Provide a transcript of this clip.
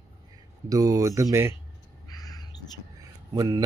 दूध में। मुन्ना।